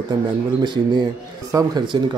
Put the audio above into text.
हैं, मैनुअल मशीनें हैं, सब खर्चे निकाल।